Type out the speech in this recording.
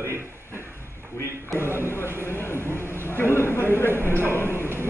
우리.